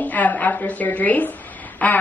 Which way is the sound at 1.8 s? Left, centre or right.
Left.